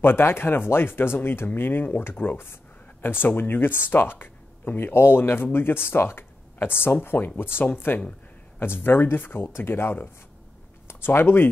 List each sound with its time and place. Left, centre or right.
0.0 s speech: left